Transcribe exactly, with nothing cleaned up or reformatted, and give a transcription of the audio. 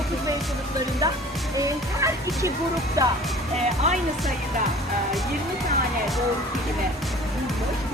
dokuz B sınıflarında e, her iki grupta e, aynı sayıda e, yirmi tane doğru kelime bulmuş.